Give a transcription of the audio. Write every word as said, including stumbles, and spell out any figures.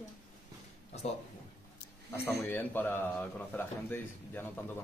Ha estado, ha estado muy bien para conocer a gente y ya no tanto.